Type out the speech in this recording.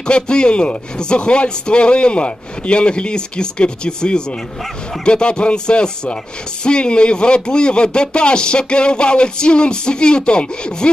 Скотину, зухвальство Рима і англійський скептицизм. Де та принцеса, сильна і вродлива, де та, що керувала цілим світом?